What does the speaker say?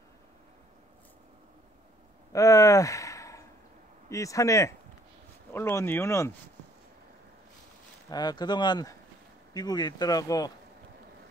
이 산에 올라온 이유는 그동안 미국에 있더라고.